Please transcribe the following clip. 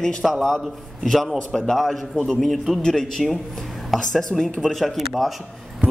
Instalado já no hospedagem, condomínio, tudo direitinho. Acesse o link que eu vou deixar aqui embaixo.